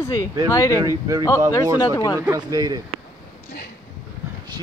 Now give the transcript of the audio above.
He hiding? Very, Very, very bad Oh, there's another words, I cannot one. Translate it.